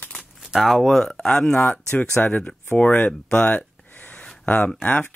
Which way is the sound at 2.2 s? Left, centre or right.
Left.